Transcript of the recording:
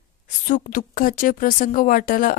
सुख दुःखाचे प्रसंग वाटायला.